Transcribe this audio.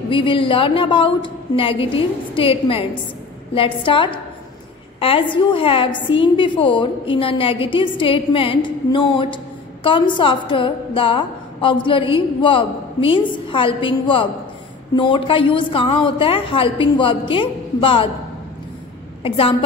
We will learn about negative statements. Let's start. As you have seen before, in a negative statement, not comes after the auxiliary verb, means helping verb. Not का use कहाँ होता है? Helping verb के बाद। Example.